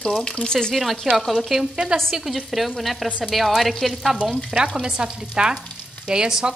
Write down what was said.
Como vocês viram aqui, ó, coloquei um pedacinho de frango, né, pra saber a hora que ele tá bom pra começar a fritar. E aí é só